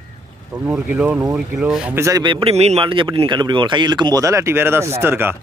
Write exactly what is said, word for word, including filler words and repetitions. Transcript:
தொண்ணூறு கிலோ, நூறு kilo. Sir, இப்போ எப்படி மீன் மாட்டுன்னு எப்படி நீங்கள் கண்டுபிடிப்பீங்க? கை இழுக்கும் போதா இல்லாட்டி வேறு ஏதாவது சிஸ்டம் இருக்கா?